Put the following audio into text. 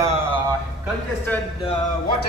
Congested water.